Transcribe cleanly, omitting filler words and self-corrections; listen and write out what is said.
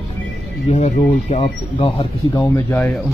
ये है रोल कि आप गाँव, हर किसी गांव में जाए।